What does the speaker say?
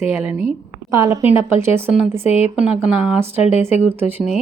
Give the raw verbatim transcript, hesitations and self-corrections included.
చేయాలని. పాలపిండి అప్పలు చేస్తున్నంతసేపు నాకు నా హాస్టల్ డేసే గుర్తొచ్చినాయి.